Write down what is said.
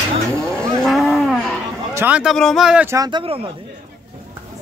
Чандта биромад, чандта биромад?